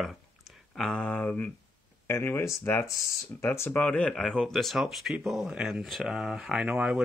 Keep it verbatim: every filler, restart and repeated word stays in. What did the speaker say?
Um, anyways, that's that's about it. I hope this helps people, and uh, I know I would.